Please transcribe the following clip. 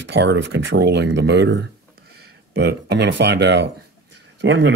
Part of controlling the motor, but I'm going to find out. So what I'm going to